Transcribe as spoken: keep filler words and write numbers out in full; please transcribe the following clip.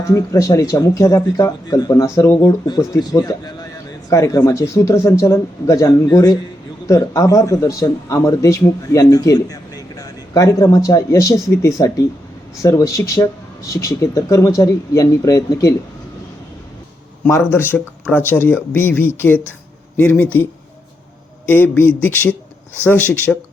प्राथमिक प्रशालेच्या मुख्याध्यापिका कल्पना सर्वगोड उपस्थित होत्या. कार्यक्रमाचे सूत्रसंचालन गजानन गोरे तर आभार प्रदर्शन अमर देशमुख यांनी केले. कार्यक्रमाच्या यशस्वीतेसाठी सर्व शिक्षक, शिक्षकेतर कर्मचारी यांनी प्रयत्न केले. मार्गदर्शक प्राचार्य बी व्ही केत, निर्मिती ए बी दीक्षित, सहशिक्षक.